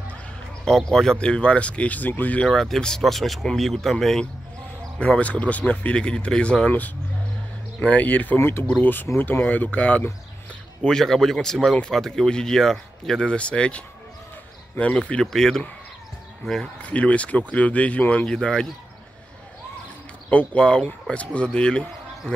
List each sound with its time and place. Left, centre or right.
0.7 s speech: centre
1.2 s speech: left
2.4 s speech: centre
4.9 s speech: left
7.8 s speech: left
8.4 s speech: left
8.8 s speech: left
10.8 s speech: centre
15.3 s speech: centre
16.8 s speech: left
18.2 s speech: centre
20.2 s speech: left